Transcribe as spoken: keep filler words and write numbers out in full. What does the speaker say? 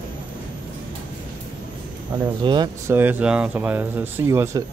八六十十二月十号，首发的是四一五四。